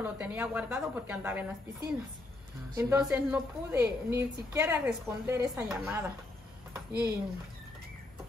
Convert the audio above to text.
Lo tenía guardado porque andaba en las piscinas. Entonces no pude ni siquiera responder esa llamada. Y